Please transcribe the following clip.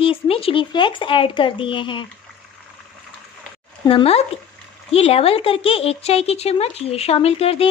इसमें chilli flakes add कर दिए हैं। नमक ये लेवल करके 1 चाय की चम्मच ये शामिल कर दें।